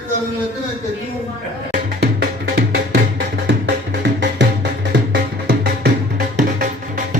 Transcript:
Tena te nu.